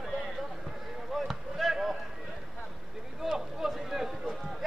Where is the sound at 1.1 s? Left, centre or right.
Centre.